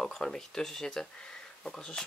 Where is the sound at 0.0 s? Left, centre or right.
Centre.